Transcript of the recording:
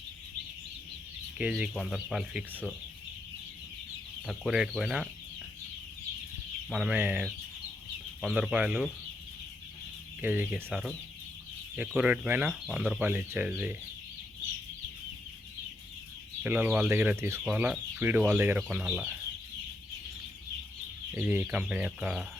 కేజీకి 100 రూపాయలు ఫిక్స్. తక్కువ రేటు పోయినా మనమే 100 రూపాయలు కేజీకి ఇస్తారు. ఎక్కువ రేటు పైన 100 రూపాయలు ఇచ్చేది. పిల్లలు వాళ్ళ దగ్గర తీసుకోవాలా, ఫీడ్ వాళ్ళ దగ్గర కొనాలా. ఇది కంపెనీ యొక్క.